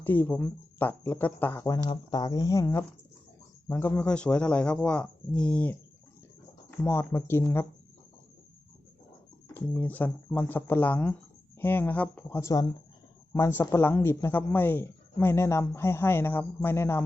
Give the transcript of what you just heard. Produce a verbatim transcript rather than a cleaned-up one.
ที่ผมตัดแล้วก็ตากไว้นะครับ ตากให้แห้งครับ มันก็ไม่ค่อยสวยเท่าไหร่ครับเพราะว่ามี มอดมากินครับ มีมันสำปะหลังแห้งนะครับส่วน มันสำปะหลังดิบนะครับ ไม่ไม่แนะนำให้ให้นะครับ ไม่แนะนำ